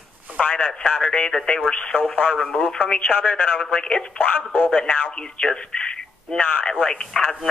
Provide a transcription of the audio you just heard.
by that Saturday that they were so far removed from each other that I was like, it's plausible that now he's just not, like, has